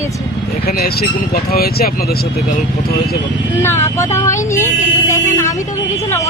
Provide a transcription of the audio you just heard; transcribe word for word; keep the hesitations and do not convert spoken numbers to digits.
এখানে এসে কোনো কথা হয়েছে আপনাদের সাথে? কারোর কথা হয়েছে কোনো? না, কথা হয়নি, কিন্তু দেখেন, আমি তো ভেবেছিলাম।